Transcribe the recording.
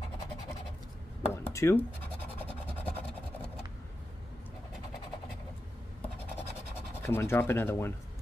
1, 2. Come on, drop another one.